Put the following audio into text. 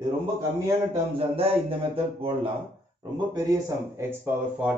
இது ரொம்ப கம்மியான டேர்ம்ஸ் இருந்தால் இந்த மெத்தட் போடலாம். ரொம்ப பெரிய some, X power 40.